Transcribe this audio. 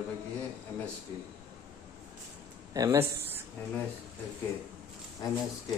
की है MSK। MS MSK। MSK।